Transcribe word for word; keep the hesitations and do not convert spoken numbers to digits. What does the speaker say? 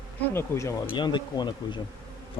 Şuna koyacağım abi. Yandaki kovana koyacağım.